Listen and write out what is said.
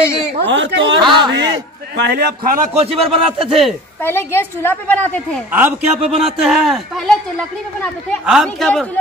और तो और भाभी, पहले आप खाना कोची पर बनाते थे? पहले गैस चूल्हा पे बनाते थे। अब क्या पे बनाते हैं? पहले तो लकड़ी पे बनाते थे, अब क्या?